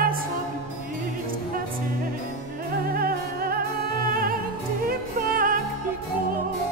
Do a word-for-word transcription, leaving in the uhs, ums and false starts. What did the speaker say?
Him back because.